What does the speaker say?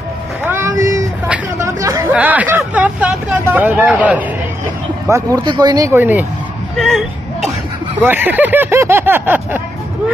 बस बस बस बस पूर्ति, कोई नहीं कोई नहीं।